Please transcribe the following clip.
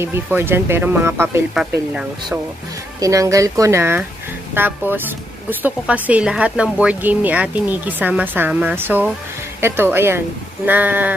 Before dyan, pero mga papel-papel lang. So, tinanggal ko na. Tapos, gusto ko kasi lahat ng board game ni Ate Nikki sama-sama. So, eto, ayan, na.